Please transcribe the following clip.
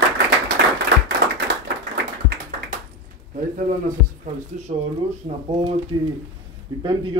Θα ήθελα να σας ευχαριστήσω όλους, να πω ότι η πέμπτη